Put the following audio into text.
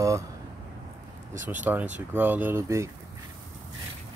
This one's starting to grow a little bit.